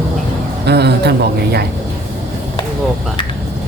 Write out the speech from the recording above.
เออเออท่านบอกไงยาย บอกอะ